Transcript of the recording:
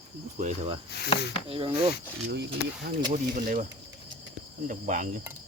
สวยแท้วะ ไปเบิ่งดู อยู่อีกทางนี้พอดีปานใดวะ มันอยากบางอยู่